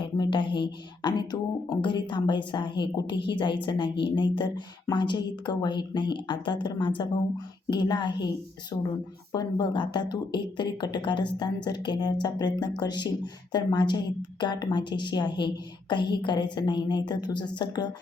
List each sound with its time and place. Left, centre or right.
0.0 s speech: centre